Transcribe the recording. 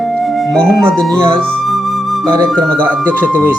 ಮೊಹಮ್ಮದ್ ನಿಯಾಜ್ ಕಾರ್ಯಕ್ರಮದ ಅಧ್ಯಕ್ಷತೆ ವಹಿಸಿ.